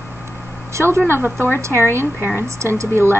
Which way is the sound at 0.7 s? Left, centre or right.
Right.